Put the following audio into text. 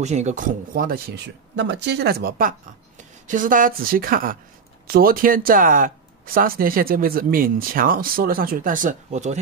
现一个恐慌的情绪。那么接下来怎么办啊？其实大家仔细看啊，昨天在30天线这位置勉强收了上去，但是我昨天。